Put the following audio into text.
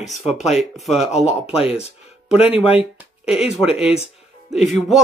For a lot of players. But anyway, it is what it is. If you was